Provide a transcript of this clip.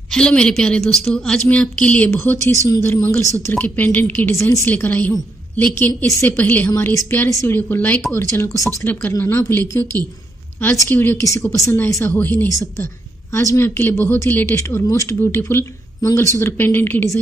Hello मेरे प्यारे दोस्तों, आज मैं आपके लिए बहुत ही सुंदर मंगलसूत्र के पेंडेंट की डिजाइन्स लेकर आई हूँ। लेकिन इससे पहले हमारे इस प्यारे से वीडियो को लाइक और चैनल को सब्सक्राइब करना ना भूलें, क्योंकि आज की वीडियो किसी को पसंद ना ऐसा हो ही नहीं सकता। आज मैं आपके लिए बहुत ही लेटेस्ट और most beautiful mangalsutra pendant की डिजाइन।